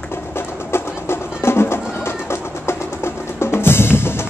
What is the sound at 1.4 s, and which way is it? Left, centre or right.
Music, left.